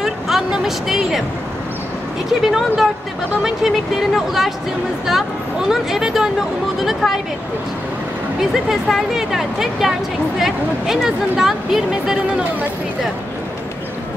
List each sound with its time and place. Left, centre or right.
0.0 s speech: centre
2.4 s speech: centre
5.7 s speech: centre
8.8 s speech: centre